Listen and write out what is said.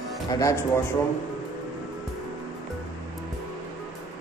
Attached washroom.